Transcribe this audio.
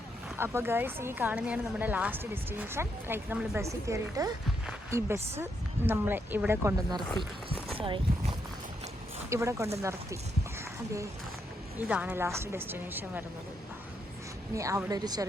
അപ്പോൾ ഗൈസ്, ഈ കാണുന്നതാണ് നമ്മുടെ last destination. Like നമ്മൾ ബസ്സിൽ കയറിയിട്ട് ഈ ബസ് നമ്മളെ ഇവിടെ കൊണ്ട് നിർത്തി. സോറി, ഇവിടെ കൊണ്ട് നിർത്തി. അതെ, ഇതാണ് ലാസ്റ്റ് ഡെസ്റ്റിനേഷൻ വരുന്നത്. ഇനി അവിടെ ഒരു ചെറിയ